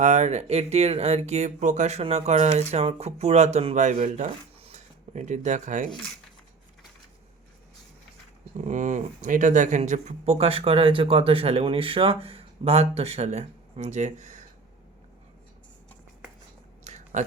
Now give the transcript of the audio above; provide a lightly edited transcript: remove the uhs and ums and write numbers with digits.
আর এটির আর কি প্রকাশনা করা হয়েছে, আমার খুব পুরাতন বাইবেলটা, এটি দেখায়। এটা দেখেন যে প্রকাশ করা হয়েছে কত সালে, 1972 সালে। যে।